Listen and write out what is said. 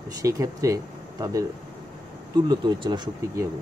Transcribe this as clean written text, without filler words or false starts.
তো সেই ক্ষেত্রে তাদের তুল্য তড়িৎচালক শক্তি কী হবে?